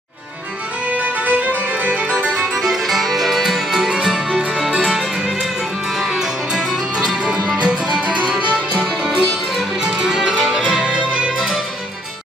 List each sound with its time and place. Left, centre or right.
0.8 s music: right
2.5 s music: centre
3.9 s music: centre
8.5 s music: centre
9.0 s music: centre